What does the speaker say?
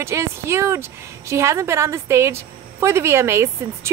Which is huge. She hasn't been on the stage for the VMAs since